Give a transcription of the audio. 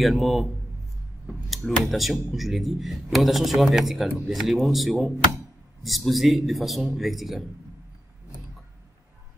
Également l'orientation, comme je l'ai dit, l'orientation sera verticale, donc les éléments seront disposés de façon verticale.